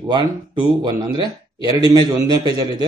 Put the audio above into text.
1 2 1 ಅಂದರೆ ಎರಡು ಇಮೇಜ್ ಒಂದೇ ಪೇಜಲ್ಲಿದೆ.